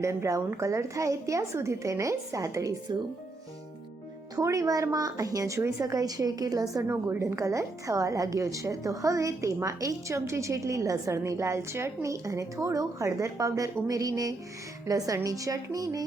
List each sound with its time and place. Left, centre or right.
0.0 s a woman's voice: right
4.4 s a woman's voice: right
6.8 s a woman's voice: right